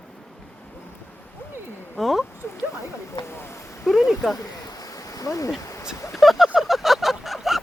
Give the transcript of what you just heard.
언니. 어? 수영장 아이가 이거. 그러니까. 맞네.